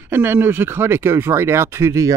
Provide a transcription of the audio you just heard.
And then there's a cut that goes right out to the